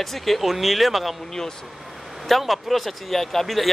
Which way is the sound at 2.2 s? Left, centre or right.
Centre.